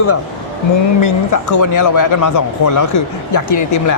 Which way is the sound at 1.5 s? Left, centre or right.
Left.